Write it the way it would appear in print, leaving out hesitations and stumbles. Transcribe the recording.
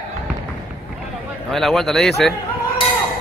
No da la vuelta, le dice.